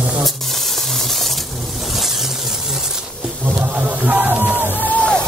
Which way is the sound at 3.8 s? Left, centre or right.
Right.